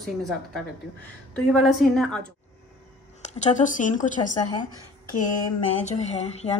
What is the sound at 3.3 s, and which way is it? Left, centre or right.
Speech, centre.